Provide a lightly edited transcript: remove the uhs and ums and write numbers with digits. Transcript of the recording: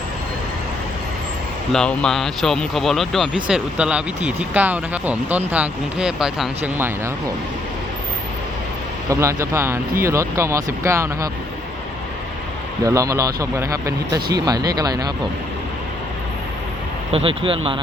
เรามาชมขบวนรถด่วนพิเศษอุตราวิถีที่ 9 นะครับผมต้นทางกรุงเทพปลายทางเชียงใหม่นะครับผม กำลังจะผ่านที่รถกม 19 นะครับ เดี๋ยวเรามารอชมกันนะครับ เป็นฮิตาชิหมายเลขอะไรนะครับผม ค่อยๆเคลื่อนมานะ